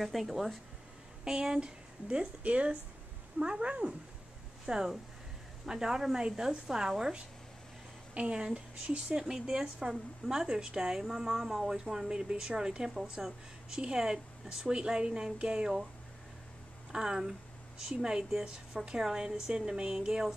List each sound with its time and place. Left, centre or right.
0.0 s speech: centre
1.2 s a woman's voice: centre
2.0 s speech: right
3.3 s a woman's voice: centre
3.6 s a woman's voice: right
4.7 s speech: centre
5.7 s a woman's voice: centre
16.9 s a woman's voice: centre